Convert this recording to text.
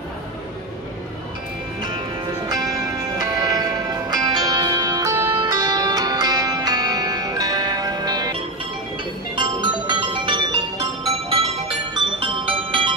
(no speech)